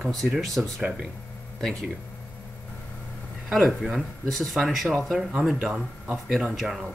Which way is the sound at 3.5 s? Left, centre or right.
Centre.